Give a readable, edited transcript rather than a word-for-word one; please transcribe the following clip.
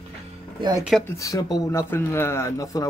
Yeah, I kept it simple, nothing.